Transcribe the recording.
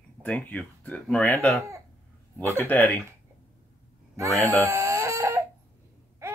Thank you. Miranda, look at Daddy. Miranda.